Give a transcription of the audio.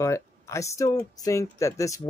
But I still think that this